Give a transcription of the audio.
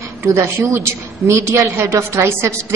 to the huge medial head of triceps.